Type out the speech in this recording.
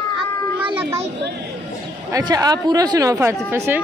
अच्छा आप पूरा सुनाओ फातिमा से।